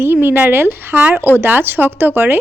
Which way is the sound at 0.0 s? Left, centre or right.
Right.